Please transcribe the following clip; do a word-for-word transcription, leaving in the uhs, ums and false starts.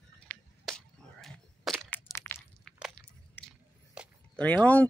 Alright. Ito na yung